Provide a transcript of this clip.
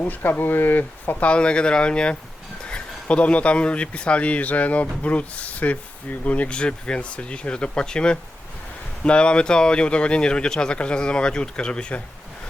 Łóżka były fatalne generalnie. Podobno tam ludzie pisali, że no brud, syf i ogólnie grzyb, więc stwierdziliśmy, że dopłacimy. No ale mamy to nieudogodnienie, że będzie trzeba za każdym razem zamawiać łódkę, żeby się